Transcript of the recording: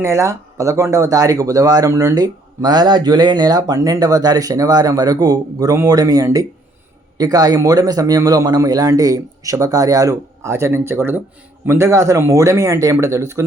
నెల 11వ తారీఖు బుధవారం నుండి మరలా జూలై నెల 12వ తారీఖు శనివారం వరకు గురుమూఢమి అండి. ఇక ఈ మూడమి సమయంలో మనం ఎలాంటి శుభకార్యాలు ఆచరించకూడదు. ముందుగా అసలు మూడమి అంటే ఏమిటో తెలుసుకుందాం.